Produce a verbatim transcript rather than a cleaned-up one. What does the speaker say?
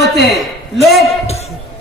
होते हैं लोग।